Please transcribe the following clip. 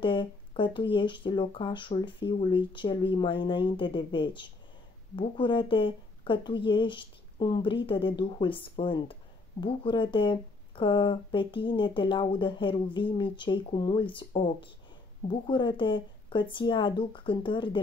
Că tu ești locașul Fiului celui mai înainte de veci. Bucură-te că tu ești umbrită de Duhul Sfânt. Bucură-te că pe tine te laudă heruvimii cei cu mulți ochi. Bucură-te că ție aduc cântări de